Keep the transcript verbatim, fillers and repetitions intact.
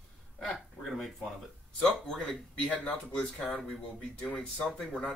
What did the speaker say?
Eh, we're gonna make fun of it. So, we're gonna be heading out to BlizzCon. We will be doing something. We're not